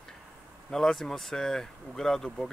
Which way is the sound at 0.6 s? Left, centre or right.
Centre.